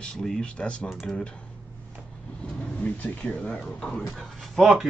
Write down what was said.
Sleeves. That's not good. Let me take care of that real quick. Fuck.